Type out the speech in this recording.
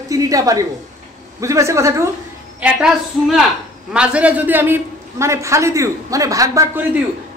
তিনিটা পাৰিব। বুজি পাইছে কথাটো? এটা চুঙা মাজেৰে যদি আমি মানে ফালি দিওঁ, মানে ভাগ ভাগ কৰি দিওঁ।